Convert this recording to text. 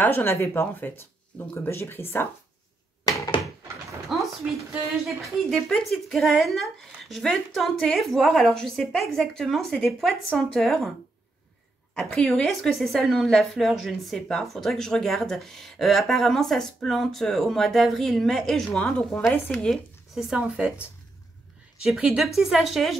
J'en avais pas en fait. Donc j'ai pris ça. Ensuite, j'ai pris des petites graines. Je vais tenter, voir. Alors, je sais pas exactement, c'est des pois de senteur. A priori, est-ce que c'est ça le nom de la fleur? Je ne sais pas. Faudrait que je regarde. Apparemment, ça se plante au mois d'avril, mai et juin. Donc, on va essayer. C'est ça, en fait. J'ai pris deux petits sachets.